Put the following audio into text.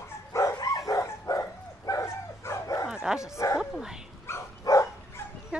Oh, that's a good boy.